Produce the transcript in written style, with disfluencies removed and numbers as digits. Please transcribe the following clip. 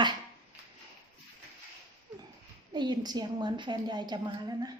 ได้ยินเสียงเหมือนแฟนยายจะมาแล้วนะ